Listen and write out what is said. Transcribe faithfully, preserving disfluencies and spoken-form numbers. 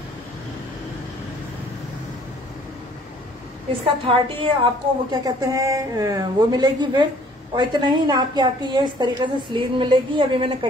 इसका थर्टी आपको वो क्या कहते हैं वो मिलेगी विड्थ, और इतना ही नाप की आपकी ये इस तरीके से स्लीव मिलेगी। अभी मैंने।